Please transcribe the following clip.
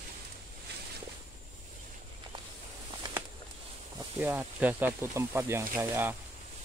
Tapi ada satu tempat yang saya